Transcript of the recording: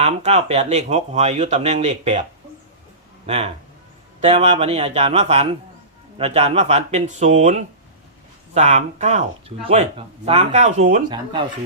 398 เลข 6 ห้อยอยู่ตำแหน่งเลข 8 นะ แต่ว่าบัดนี้อาจารย์มาฝัน อาจารย์มาฝันเป็น 039 เว้ย 390 390